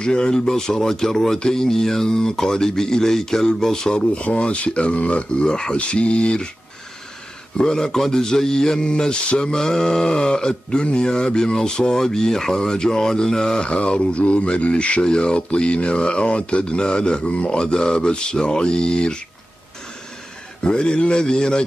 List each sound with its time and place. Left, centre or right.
0.0 s speech: left
4.1 s speech: left
5.5 s speech: centre
5.8 s speech: left
7.5 s speech: centre
12.0 s speech: centre
13.7 s speech: left
20.6 s speech: left